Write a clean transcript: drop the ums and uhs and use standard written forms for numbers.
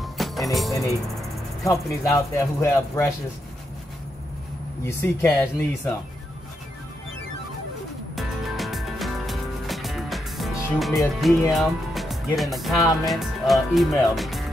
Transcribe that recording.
Any companies out there who have brushes, you see Cash needs some. Shoot me a DM, get in the comments, email me.